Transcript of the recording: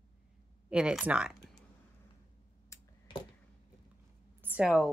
And it's not. So